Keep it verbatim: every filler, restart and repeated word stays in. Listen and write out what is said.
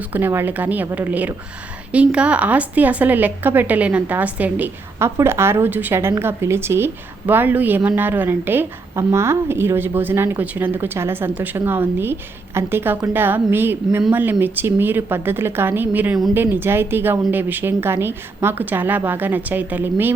చూసుకునే వాళ్ళు కానీ ఎవరు లేరు. ఇంకా ఆస్తి అసలు లెక్క పెట్టలేనంత ఆస్తి అండి. అప్పుడు ఆ రోజు సడన్గా పిలిచి వాళ్ళు ఏమన్నారు అని అంటే, అమ్మా ఈరోజు భోజనానికి వచ్చినందుకు చాలా సంతోషంగా ఉంది. అంతేకాకుండా మీ మిమ్మల్ని మెచ్చి మీరు పద్ధతులు కానీ మీరు ఉండే నిజాయితీగా ఉండే విషయం కానీ మాకు చాలా బాగా నచ్చాయి తల్లి. మేము.